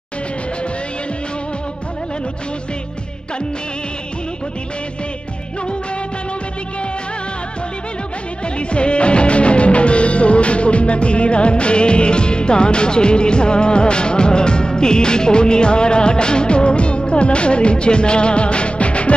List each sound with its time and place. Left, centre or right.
8.5 s music: left